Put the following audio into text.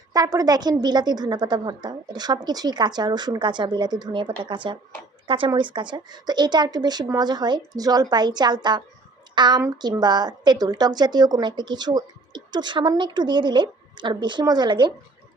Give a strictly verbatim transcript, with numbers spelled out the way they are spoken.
তারপরে দেখেন বিলাতি ধনিয়াপাতা ভর্তা, এটা সব কিছুই কাঁচা, রসুন কাঁচা, বিলাতি ধনিয়া পাতা কাঁচা, কাঁচামরিচ কাঁচা। তো এটা একটু বেশি মজা হয় জলপাই, চালতা, আম কিংবা তেঁতুল, টক জাতীয় কোনো একটা কিছু একটু সামান্য একটু দিয়ে দিলে আর বেশি মজা লাগে।